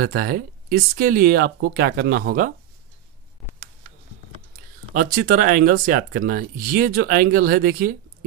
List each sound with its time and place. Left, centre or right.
0.0 s speech: right
4.9 s speech: right